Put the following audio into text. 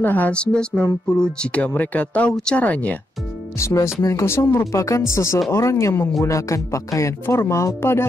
Menahan 990 jika mereka tahu caranya. 990 merupakan seseorang yang menggunakan pakaian formal pada